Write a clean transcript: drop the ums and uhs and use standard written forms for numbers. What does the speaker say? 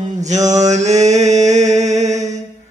জলে।